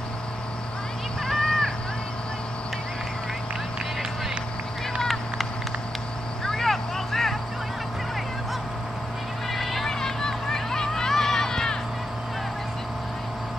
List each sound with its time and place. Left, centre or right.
1.2 s vehicle: centre
6.4 s vehicle: centre
9.5 s vehicle: centre
9.8 s vehicle: centre